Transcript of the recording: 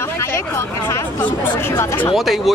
下一個部署或者我哋會。